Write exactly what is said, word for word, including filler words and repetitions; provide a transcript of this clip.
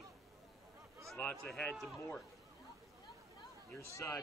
Slots ahead to Mork. Near side.